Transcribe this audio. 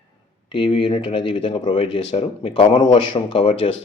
TV unit అనేది ఈ విధంగా ప్రొవైడ్ చేశారు. మీ common washroom cover చేస్తూ.